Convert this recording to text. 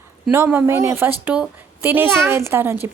No mummy, నేను first తినేసి వెళ్తానని చెప్పి.